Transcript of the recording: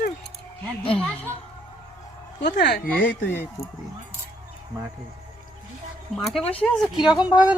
কোথায়? এই তো এই পুকুরে মাঠে। মাঠে বসে আছো? কিরকম ভাবে?